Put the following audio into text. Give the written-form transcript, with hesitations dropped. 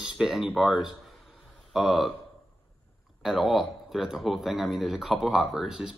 Spit any bars at all throughout the whole thing. I mean, there's a couple hot verses.